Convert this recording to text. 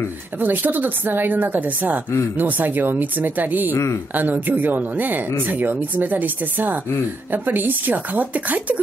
やっぱその人とのつながりの中でさ、農作業を見つめたり、漁業のね、作業を見つめたりしてさ、やっぱり意識が変わって帰ってくる。